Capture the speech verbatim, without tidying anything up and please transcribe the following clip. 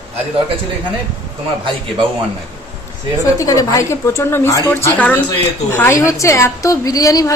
আজকে দরকার ছিল এখানে তোমার ভাইকে, বাবু মান্নাকে। সে হলে পুরো সত্যিকারে ভাইকে প্রচন্ড মিস করছি, হাঁড়ি- হাঁড়ি কারণ শেষ হয়ে যেত। ভাই হচ্ছে এত বিরিয়ানি ভালো।